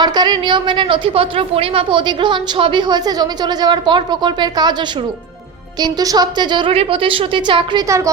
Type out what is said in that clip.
সরকারের নিয়ম মেনে নথিপত্র, পরিমাপ, অধিগ্রহণ সবই হয়েছে। জমি চলে যাওয়ার পর প্রকল্পের কাজও শুরু। কিন্তু সবচেয়ে জরুরি প্রতিশ্রুতি চাকরি, তার।